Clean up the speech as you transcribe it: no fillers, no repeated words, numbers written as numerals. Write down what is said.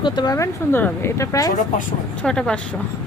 করতে পারবেন, সুন্দর হবে। এটা প্রাইস 6টা 500 টাকা। 6টা 500।